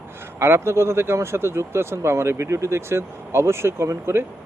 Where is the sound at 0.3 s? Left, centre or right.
Right.